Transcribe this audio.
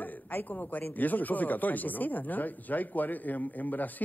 Hay como 40 Y eso que yo soy católico, ¿no? Ya hay en Brasil.